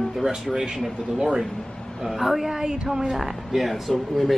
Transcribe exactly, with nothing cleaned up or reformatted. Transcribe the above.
The restoration of the DeLorean. Uh, Oh yeah, you told me that. Yeah, so we made.